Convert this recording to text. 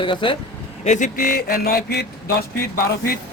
কাছে। এই ছিপটি 9 fit, 10 fit, 12 fit.